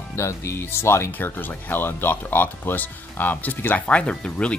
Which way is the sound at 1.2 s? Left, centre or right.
Left.